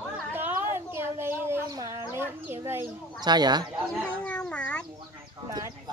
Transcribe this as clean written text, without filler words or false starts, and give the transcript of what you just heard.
Có, em kêu đi đi mà Ly không chịu đi. Sao vậy? Mệt. Mệt.